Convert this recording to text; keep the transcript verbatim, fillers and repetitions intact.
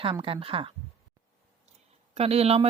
ทำกันค่ะ ก่อนอื่นเรามา